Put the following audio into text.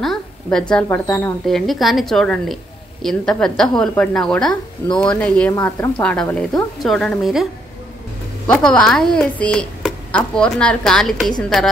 బెజ్జాలు పడతానే ఉంటాయండి. కానీ చూడండి, ఇంత పెద్ద హోల్ పడినా కూడా నూనె ఏమాత్రం పాడవలేదు. చూడండి మీరే. ఒక వాయేసి ఆ పూర్ణాలు కాలి తీసిన తర్వాత.